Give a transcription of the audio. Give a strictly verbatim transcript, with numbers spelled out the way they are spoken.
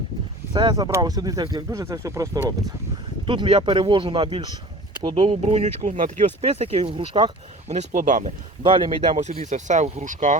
Це забрав, ось сюди, як, як дуже це все просто робиться. Тут я перевожу на більш плодову брунючку, на такі ось списики в грушках, вони з плодами. Далі ми йдемо сюди, це все в грушках.